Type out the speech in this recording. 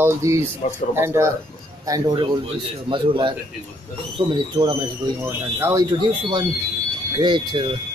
All these and Honorable Mazharul, so many tournaments going on, and now introduce one great.